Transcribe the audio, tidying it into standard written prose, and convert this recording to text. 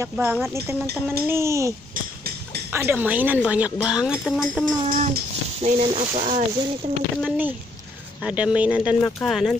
Banyak banget nih teman-teman nih. Ada mainan banyak banget teman-teman. Mainan apa aja nih teman-teman nih? Ada mainan dan makanan.